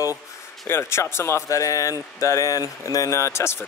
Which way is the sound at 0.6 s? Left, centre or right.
Left.